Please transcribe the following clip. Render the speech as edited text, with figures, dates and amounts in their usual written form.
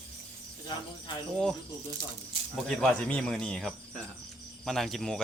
อาจารย์ต้องถ่ายลง โอ้ ยูทูบด้วยสอง บ่คิดว่าสิมีมื้อนี้ครับ มานั่งกินหมู